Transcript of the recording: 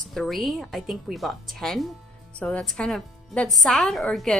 3. I think we bought 10. So that's kind of, that's sad or good.